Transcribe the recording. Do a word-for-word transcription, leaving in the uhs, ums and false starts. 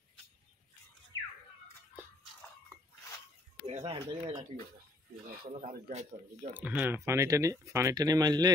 হ্যাঁ, পানি টানি পানি টানি মারলে।